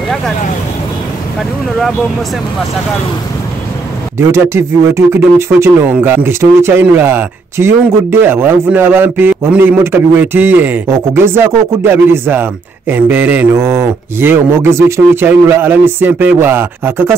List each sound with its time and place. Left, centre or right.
4.2 s speech: right
5.9 s speech: right
6.6 s speech: right
10.9 s speech: right
13.5 s speech: right
14.2 s speech: right
15.2 s speech: right